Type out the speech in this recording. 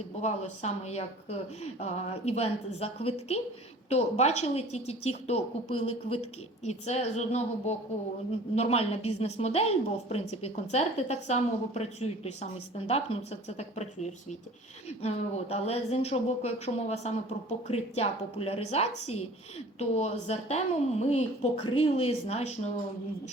Відбувалося саме як івент за квитки, то бачили тільки ті, хто купили квитки. І це, з одного боку, нормальна бізнес-модель, бо, в принципі, концерти так само працюють, той самий стендап, ну це так працює в світі. От. Але з іншого боку, якщо мова саме про покриття популяризації, то з Артемом ми покрили значно.